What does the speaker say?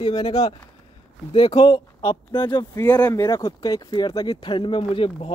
मैंने कहा देखो अपना जो फियर है, मेरा खुद का एक फियर था कि ठंड में मुझे बहुत।